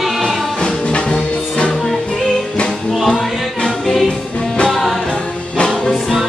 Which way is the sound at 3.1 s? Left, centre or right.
Centre.